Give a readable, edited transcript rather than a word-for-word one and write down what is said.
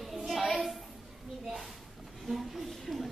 Sorry.